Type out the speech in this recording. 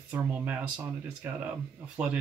Thermal mass on it. It's got a flooded